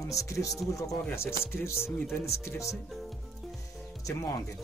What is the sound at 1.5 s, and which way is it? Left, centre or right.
Speech, left.